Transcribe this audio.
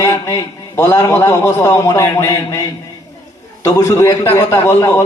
নেই, বলার মতো অবস্থাও মনের নেই। তবু শুধু একটা কথা বলবো।